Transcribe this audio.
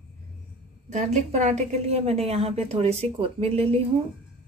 Garlic पराठे के लिए मैंने यहाँ पे थोड़ी सी कोतमीर ले ली हूँ।